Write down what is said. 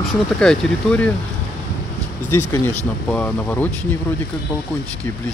В общем, вот такая территория. Здесь, конечно, по навороченнее вроде как балкончики, ближе.